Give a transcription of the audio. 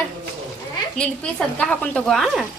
ನಿಂದ ಪೀಸ್ ಅದಕ್ಕೆ ಹಾಕೊಂಡ್ ತಗೋ.